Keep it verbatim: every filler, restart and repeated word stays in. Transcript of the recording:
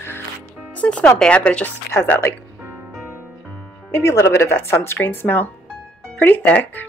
Doesn't smell bad, but it just has that like maybe a little bit of that sunscreen smell. Pretty thick.